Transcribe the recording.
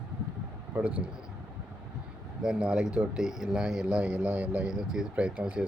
పడుతుంది. దాన్ని నాలుకతోటి ఇలా ఇలా ఇలా ఇలా ఏదో చేసి ప్రయత్నాలు చేస్తుంది.